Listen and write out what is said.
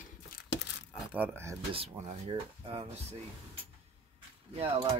I thought I had this one out here. Let's see. Yeah, like.